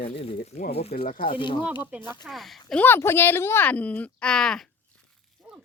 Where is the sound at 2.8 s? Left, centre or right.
Left.